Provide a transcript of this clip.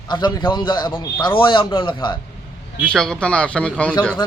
আসামি খাওয়ান যায় এবং তারাও আমরা খায়। বিশালগড় থানা আসামি খাওয়ান যায়।